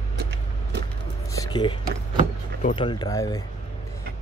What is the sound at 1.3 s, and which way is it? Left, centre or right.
Speech, centre.